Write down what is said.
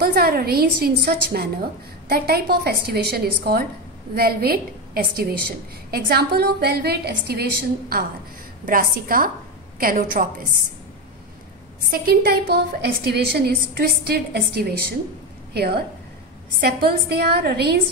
Sepals are arranged in such manner that type of aestivation is called valvate aestivation. Example of valvate aestivation are Brassica, Calotropis. Second type of aestivation is twisted aestivation. Here, sepals, they are arranged